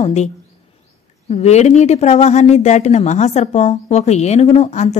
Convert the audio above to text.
ఉంది. వేడినీటి ప్రవాహాన్ని దాటిన మహాసర్పం ఒక ఏనుగును అంత